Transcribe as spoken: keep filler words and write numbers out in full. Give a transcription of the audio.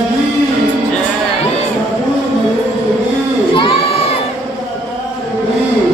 जय।